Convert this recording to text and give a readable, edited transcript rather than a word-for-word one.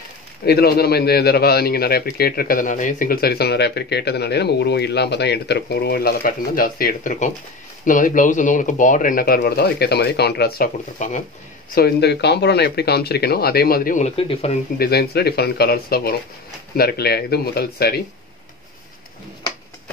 இதில் வந்து நம்ம இந்த தடவை நீங்கள் நிறைய பேர் கேட்டிருக்கிறதுனாலே, சிங்கிள் சாரீஸ் நிறைய பேர் கேட்டதுனாலே நம்ம உருவம் இல்லாமல் தான் எடுத்திருக்கோம். உருவம் இல்லாத பேட்டர்ன் தான் ஜாஸ்தி எடுத்திருக்கோம். இந்த மாதிரி ப்ளவுஸ் வந்து உங்களுக்கு பார்டர் என்ன கலர் வருதோ அதுக்கேற்ற மாதிரி கான்ட்ராஸ்ட்டாக கொடுத்துருப்பாங்க. ஸோ இந்த காம்போல நான் எப்படி காமிச்சிருக்கேனோ அதே மாதிரி உங்களுக்கு டிஃப்ரெண்ட் டிசைன்ஸில் டிஃப்ரெண்ட் கலர்ஸ் தான் வரும். இந்த இருக்கு இல்லையா, இது முதல் சாரி.